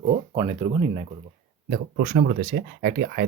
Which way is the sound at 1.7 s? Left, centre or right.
Right.